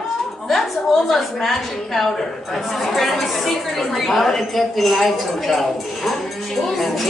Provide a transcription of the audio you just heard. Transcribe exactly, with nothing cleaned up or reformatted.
That's Oma's magic powder. This is Grandma's secret ingredient. Now it getting nice and brown. Huh?